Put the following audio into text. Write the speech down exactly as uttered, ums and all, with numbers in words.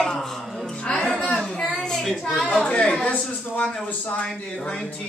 I don't know, Karen A. Child. Okay, this is the one that was signed in nineteen.